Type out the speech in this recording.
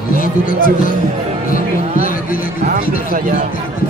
Lakukan sudah, namun lagi-lagi hampir saja.